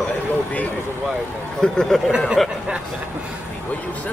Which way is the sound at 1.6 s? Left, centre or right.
Centre.